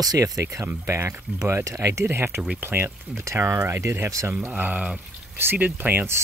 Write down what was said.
We'll see if they come back, but I did have to replant the tower. I did have some seeded plants.